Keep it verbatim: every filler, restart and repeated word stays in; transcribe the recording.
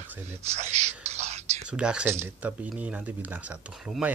Ascended. Sudah ascended, tapi ini nanti bintang satu. Lumayan.